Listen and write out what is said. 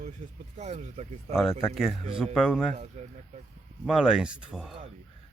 Ale takie zupełne maleństwo.